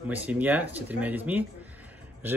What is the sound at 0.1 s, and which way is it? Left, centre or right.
Speech, centre.